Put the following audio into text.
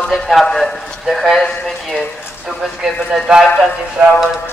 Der Gnade, der Herr ist mit dir. Du bist gebenedeit unter die Frauen.